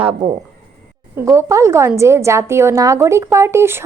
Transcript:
বাবু। গোপালগঞ্জে জাতীয় নাগরিক পার্টির।